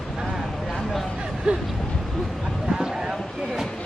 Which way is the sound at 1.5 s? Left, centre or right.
Right.